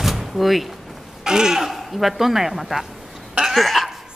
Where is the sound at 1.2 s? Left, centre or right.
Centre.